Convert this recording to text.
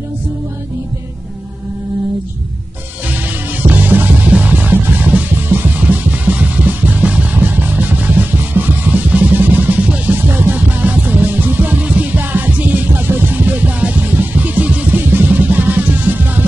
Sua liberdade. Coisas que não passam de promiscuidade com a sociedade que te discrimina, te desvaloriza.